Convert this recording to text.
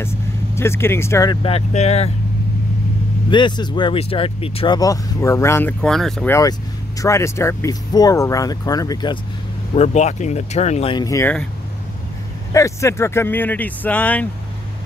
Just getting started back there. This is where we start to be trouble. We're around the corner, so we always try to start before we're around the corner because we're blocking the turn lane here. There's Central Community sign.